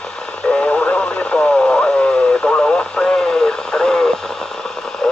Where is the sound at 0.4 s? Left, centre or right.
Centre.